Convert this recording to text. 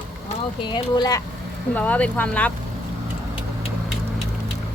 อ๋อโอเครู้แล้วบอกว่าเป็นความลับ